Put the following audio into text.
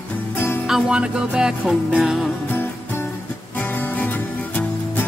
I want to go back home now.